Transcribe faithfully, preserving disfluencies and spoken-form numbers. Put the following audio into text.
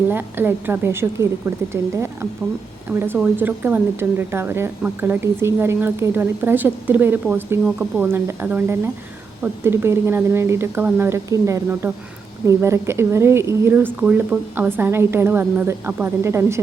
Letter അപേക്ഷയൊക്കെ എഴുതി കൊടുത്തിട്ടുണ്ട്. അപ്പം ഇവിടെ സോൾജറൊക്കെ വന്നിട്ടുണ്ട് കേട്ടോ. അവർ മക്കൾ ടി സിയും കാര്യങ്ങളൊക്കെ ആയിട്ട് വന്നു. ഇപ്രാവശ്യം ഒത്തിരി പേര് പോസ്റ്റിങ്ങൊക്കെ പോകുന്നുണ്ട്. അതുകൊണ്ട് തന്നെ ഒത്തിരി പേരിങ്ങനെ അതിന് വേണ്ടിയിട്ടൊക്കെ വന്നവരൊക്കെ ഉണ്ടായിരുന്നു കേട്ടോ. ഇവരൊക്കെ ഇവർ ഈ ഒരു സ്കൂളിലിപ്പം അവസാനമായിട്ടാണ് വന്നത്. അപ്പോൾ അതിന്റെ ടെൻഷൻ.